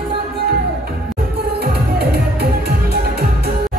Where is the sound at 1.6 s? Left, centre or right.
Right.